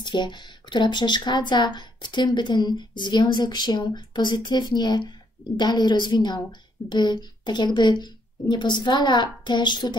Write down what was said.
która przeszkadza w tym, by ten związek się pozytywnie dalej rozwinął, by tak jakby nie pozwala też tutaj.